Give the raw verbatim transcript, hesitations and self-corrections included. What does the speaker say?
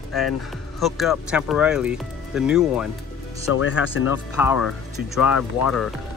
And hook up temporarily the new one so it has enough power to drive water.